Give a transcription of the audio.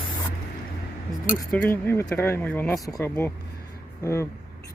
З двох сторін і витираємо його насухо або.